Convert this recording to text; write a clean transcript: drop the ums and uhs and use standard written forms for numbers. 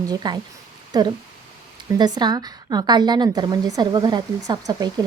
म्हणजे काय, तर दसरा काढल्यानंतर म्हणजे सर्व घरातील साफसफाई केल्या.